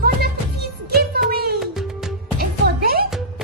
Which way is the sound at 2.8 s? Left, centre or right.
Right.